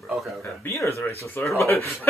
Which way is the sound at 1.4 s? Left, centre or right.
Left.